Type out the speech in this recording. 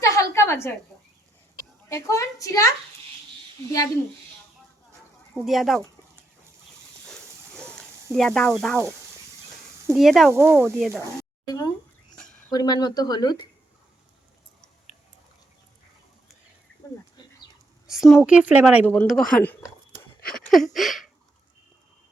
হালকা ভাজা হইব। এখন চিরা দিয়া দিমু। দিয়া দাও, দিয়া দাও, দাও, দিয়ে দাও গো, দিয়ে দাও। দিমু পরিমাণ মতো হলুদ। স্মোকি ফ্লেভার আইব বন্ধুগণ।